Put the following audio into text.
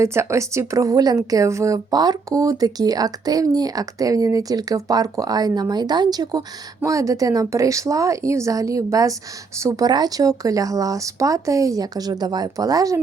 Ось ці прогулянки в парку, такі активні, активні не тільки в парку, а й на майданчику. Моя дитина прийшла і взагалі без суперечок лягла спати. Я кажу: "Давай полежимо".